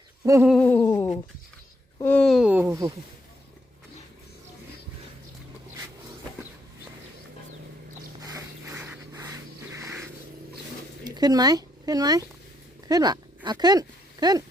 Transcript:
โอ้โห โอ้ ขึ้นไหมขึ้นไหม ขึ้นว่ะเอาขึ้นขึ้น